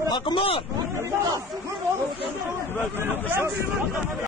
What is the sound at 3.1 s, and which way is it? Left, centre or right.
Speech, right.